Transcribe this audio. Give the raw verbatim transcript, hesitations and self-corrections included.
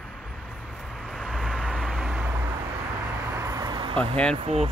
A handful.